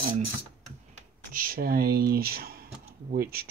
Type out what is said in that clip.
and change which